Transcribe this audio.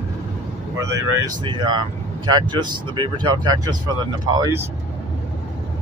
Where they raise the cactus, the beaver tail cactus for the Nepalis.